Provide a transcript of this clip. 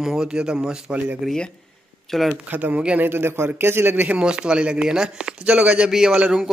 बहुत ज़्यादा मस्त वाली लग रही है। चलो यार खत्म हो गया, नहीं तो देखो यार कैसी लग रही है, मस्त वाली लग रही है ना। तो चलो गाइस अभी ये वाला रूम को।